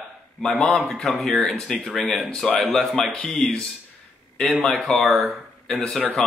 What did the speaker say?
My mom could come here and sneak the ring in. So I left my keys in my car in the center